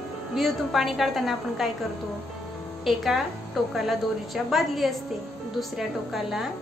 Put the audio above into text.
विहिरीतून पाणी काढताना आपण काय करतो? एका टोकाला दोरीच्या बादली असते, दुसऱ्या टोकाला.